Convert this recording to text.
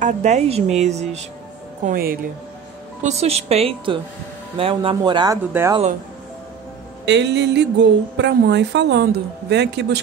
Há 10 meses com ele. O suspeito, né, o namorado dela, ele ligou para a mãe falando: vem aqui buscar.